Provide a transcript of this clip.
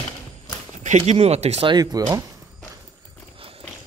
폐기물 같은 게 쌓여있고요.